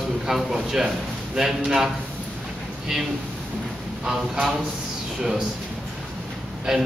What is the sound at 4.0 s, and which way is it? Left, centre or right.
Speech, centre.